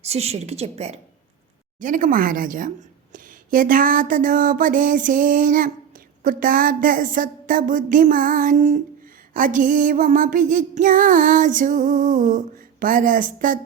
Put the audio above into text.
శిష్యుడికి చెప్పారు. జనక మహారాజా, యథా తదోపదేశేన కృతార్థ సత్త బుద్ధిమాన్ అజీవమపి జిజ్ఞాసు. పరస్తత్.